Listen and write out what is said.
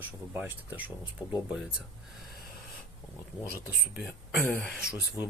Що ви бачите, те, що вам сподобається. От, можете собі щось вибрати.